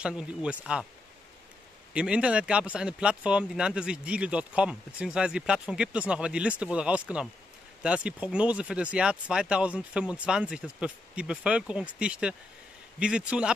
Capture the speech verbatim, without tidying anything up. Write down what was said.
Und die U S A. Im Internet gab es eine Plattform, die nannte sich Deagle Punkt com, beziehungsweise die Plattform gibt es noch, aber die Liste wurde rausgenommen. Da ist die Prognose für das Jahr zweitausendfünfundzwanzig, das Be-, die Bevölkerungsdichte, wie sie zu- und